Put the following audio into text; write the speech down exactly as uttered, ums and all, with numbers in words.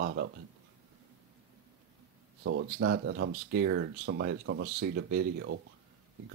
Lot of it. So it's not that I'm scared somebody's gonna see the video.